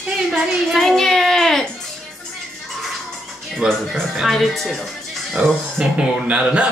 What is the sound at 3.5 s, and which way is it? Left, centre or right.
Speech, centre.